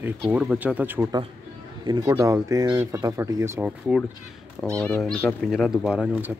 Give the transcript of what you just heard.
एक और बच्चा था छोटा, इनको डालते हैं फटाफट ये सॉफ्ट फूड और इनका पिंजरा दोबारा जो सा।